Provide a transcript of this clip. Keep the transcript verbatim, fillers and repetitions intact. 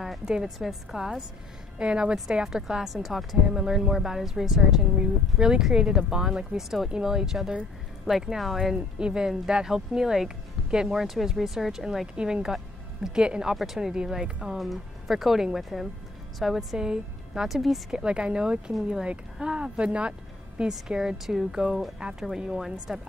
David Smith's class, and I would stay after class and talk to him and learn more about his research, and we really created a bond. Like, we still email each other like now, and even that helped me like get more into his research and like even got get an opportunity like um, for coding with him. So I would say not to be scared. Like, I know it can be like, ah, but not be scared to go after what you want and step